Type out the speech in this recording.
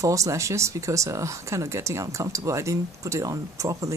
False lashes because kind of getting uncomfortable. I didn't put it on properly.